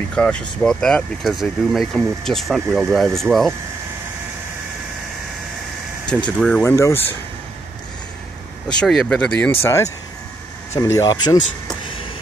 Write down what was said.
Be cautious about that because they do make them with just front wheel drive as well. Tinted rear windows. I'll show you a bit of the inside, some of the options.